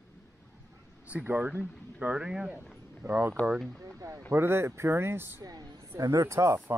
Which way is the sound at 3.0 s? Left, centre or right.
Right.